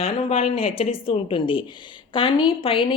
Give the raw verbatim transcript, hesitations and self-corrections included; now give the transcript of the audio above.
జ్ఞానం వాళ్ళని హెచ్చరిస్తూ ఉంటుంది. కానీ పైన.